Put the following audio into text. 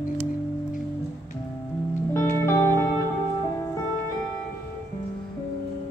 (no speech)